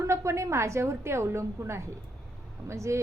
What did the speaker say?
पूर्णपणे माझ्यावरती अवलंबून आहे. म्हणजे.